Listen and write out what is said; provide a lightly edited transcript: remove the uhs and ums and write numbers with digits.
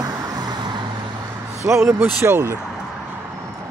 Slowly but surely.